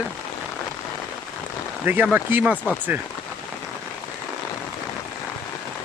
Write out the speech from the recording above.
দেখি আমরা কি মাছ পাচ্ছে।